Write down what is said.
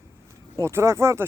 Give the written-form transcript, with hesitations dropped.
Oturak var da.